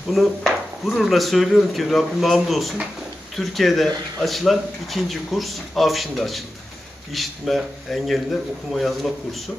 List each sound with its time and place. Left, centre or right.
0.1 s speech: centre